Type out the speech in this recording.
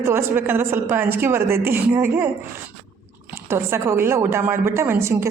ತೋರಿಸ್ಬೇಕಂದ್ರೆ ಸ್ವಲ್ಪ ಅಂಜಿಕೆ ಬರ್ತೈತಿ, ಹೀಗಾಗಿ ತೋರ್ಸಕ್ಕೆ ಹೋಗಲಿಲ್ಲ. ಊಟ ಮಾಡಿಬಿಟ್ಟೆ. ಮೆಣಸಿನ್ಕಾಯಿ.